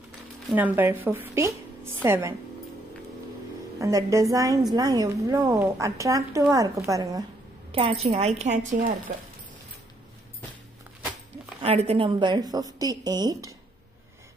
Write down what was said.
Number 57. அந்த டிசைன்ஸ்லாம் எவ்வளோ அட்ராக்டிவாக இருக்குது பாருங்கள். கேட்சிங், ஐ கேட்சிங்காக இருக்குது. அடுத்து நம்பர் 58.